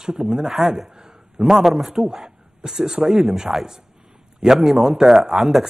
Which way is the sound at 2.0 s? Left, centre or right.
Centre.